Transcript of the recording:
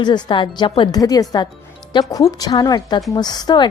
असतात, ज्या पद्धती असतात, त्या खूप छान वाटतात, मस्त वाटतात.